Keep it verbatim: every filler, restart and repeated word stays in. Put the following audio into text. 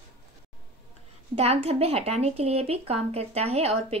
दाग धब्बे हटाने के लिए भी काम करता है और।